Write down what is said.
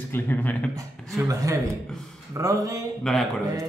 Disclaimer. Super heavy. Rogue. No me acuerdo de esto.